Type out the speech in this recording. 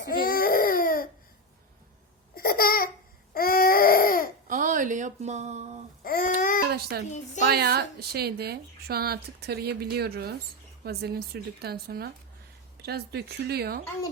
Aa, öyle yapma. Arkadaşlar bayağı şeydi. Şu an artık tarayabiliyoruz. Vazelin sürdükten sonra. Biraz dökülüyor. Anne.